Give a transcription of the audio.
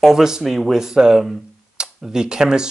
Obviously, with the